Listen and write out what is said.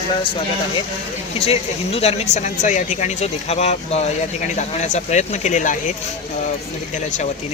आपलं स्वागत आहे की जे हिंदू धार्मिक सणांचा या ठिकाणी जो देखावा या ठिकाणी दाखवण्याचा प्रयत्न केलेला आहे विद्यालयाच्या वतीने.